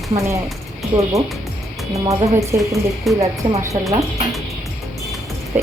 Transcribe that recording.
মানে কী বলবো, মানে মজা হয়েছে এরকম দেখতেই লাগছে মাশাআল্লাহ। তো।